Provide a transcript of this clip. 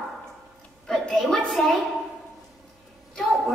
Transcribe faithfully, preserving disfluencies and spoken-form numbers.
But they would say, "Don't worry.